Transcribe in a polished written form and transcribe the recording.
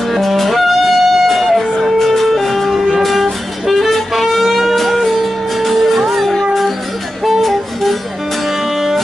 (no speech)